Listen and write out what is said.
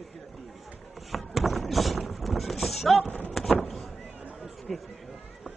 Stop!